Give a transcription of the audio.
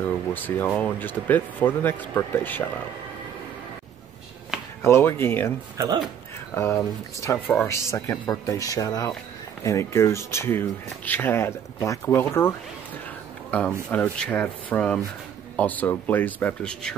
We'll see y'all in just a bit for the next birthday shout out. Hello again. Hello. It's time for our second birthday shout out, and it goes to Chad Blackwelder. I know Chad from also Blaze Baptist